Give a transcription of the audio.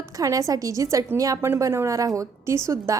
खाण्यासाठी जी चटणी आपण बनवणार आहोत ती सुद्धा.